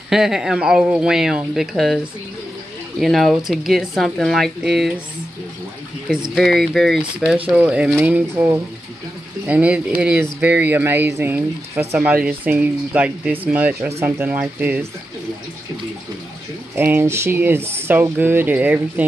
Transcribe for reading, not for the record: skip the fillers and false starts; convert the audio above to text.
am overwhelmed because, you know, to get something like this is very, very special and meaningful. And it is very amazing for somebody to send you like this much or something like this. And she is so good at everything.